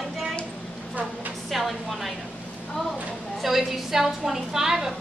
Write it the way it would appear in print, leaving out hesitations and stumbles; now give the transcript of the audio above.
Day for selling one item. Oh, okay. So if you sell 25 of